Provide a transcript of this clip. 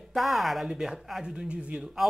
A liberdade do indivíduo ao